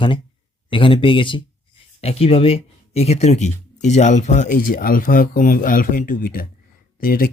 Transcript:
এখানে পেয়ে গেছি। একইভাবে এক্ষেত্রেও কি, এই যে আলফা, এই যে alpha comma alpha into beta, তাই এটা।